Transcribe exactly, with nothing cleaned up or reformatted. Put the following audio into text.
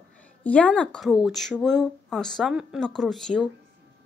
Я накручиваю, а сам накрутил.